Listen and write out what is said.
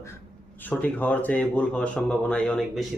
সঠিক হওয়ার চেয়ে ভুল হওয়ার সম্ভাবনাই অনেক বেশি।